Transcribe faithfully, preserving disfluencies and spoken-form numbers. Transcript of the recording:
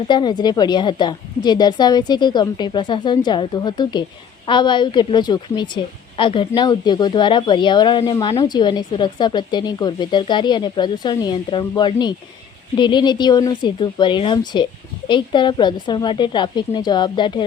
નજરે પડ્યા હતા, જે દર્શાવે છે કે કંપની પ્રશાસન જાણતું હતું કે આ વાયુ કેટલો જોખમી છે. આ ઘટના ઉદ્યોગો દ્વારા પર્યાવરણ અને માનવ જીવનની સુરક્ષા પ્રત્યેની ઘોર બેદરકારી અને પ્રદૂષણ નિયંત્રણ બોર્ડની ઢીલી નીતિઓનું સીધું પરિણામ છે. એક તરફ પ્રદૂષણ માટે ટ્રાફિકને જવાબદાર.